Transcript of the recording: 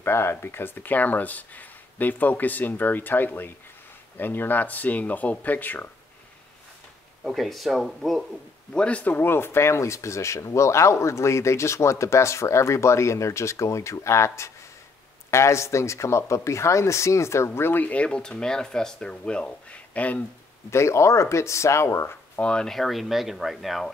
Bad because the cameras, they focus in very tightly and you're not seeing the whole picture. Okay, so what is the royal family's position? Well, outwardly, they just want the best for everybody and they're just going to act as things come up. But behind the scenes, they're really able to manifest their will. And they are a bit sour on Harry and Meghan right now.